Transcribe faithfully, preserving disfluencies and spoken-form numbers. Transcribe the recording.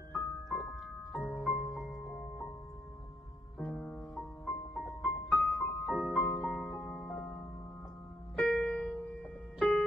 (no speech)